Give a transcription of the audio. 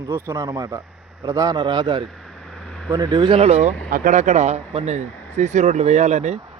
చూస్తున్నాను అన్నమాట. ప్రధాన రహదారి కొన్ని డివిజన్లలో అక్కడక్కడ కొన్ని సీసీ రోడ్లు వేయాలని.